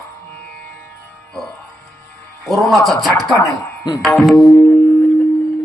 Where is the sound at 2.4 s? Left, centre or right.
Centre.